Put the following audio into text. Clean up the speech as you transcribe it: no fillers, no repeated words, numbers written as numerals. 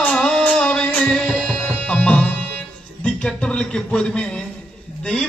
அம்மா, திக்கற்றவர்களுக்கு எப்போதுமே தெய்வ.